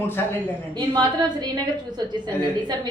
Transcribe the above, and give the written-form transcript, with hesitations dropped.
3 సార్లు వెళ్ళానండి. నేను మాత్రం శ్రీనగర్ చూసి వచ్చేసానండి. సార్.